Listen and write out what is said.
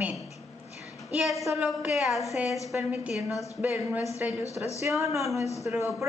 Y esto lo que hace es permitirnos ver nuestra ilustración o nuestro